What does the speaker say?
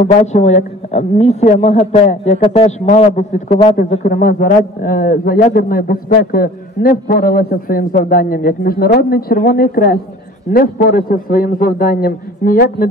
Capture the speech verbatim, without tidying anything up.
Бачимо, як місія МАГАТЕ, яка теж мала би слідкувати, зокрема, за, за ядерною безпекою, не впоралася своїм завданням, як Міжнародний Червоний Хрест не впорався своїм завданням, ніяк не.